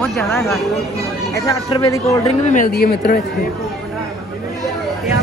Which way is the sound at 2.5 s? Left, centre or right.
Left.